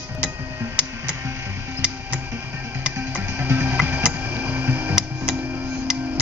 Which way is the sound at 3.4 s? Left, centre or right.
Right.